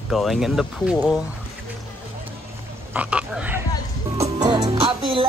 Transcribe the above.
Going in the pool.